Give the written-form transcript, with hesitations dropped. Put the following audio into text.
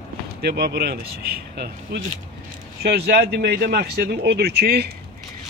De bax buranı da çək. Hə, bu sözləri deməkdə məqsədim odur ki,